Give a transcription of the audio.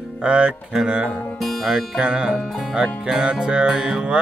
I cannot, I cannot, I cannot tell you.